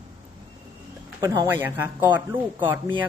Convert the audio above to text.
เปิ้นฮ้องว่าหยังคะ กอดลูกกอดเมีย